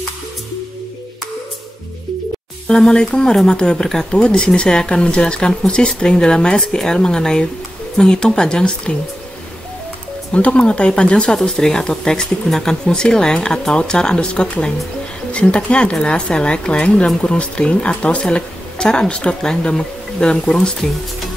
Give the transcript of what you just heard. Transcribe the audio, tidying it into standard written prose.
Assalamualaikum warahmatullahi wabarakatuh. Di sini saya akan menjelaskan fungsi string dalam MySQL mengenai menghitung panjang string. Untuk mengetahui panjang suatu string atau teks digunakan fungsi length atau char underscore length. Sintaknya adalah select length dalam kurung string atau select char underscore length dalam kurung string.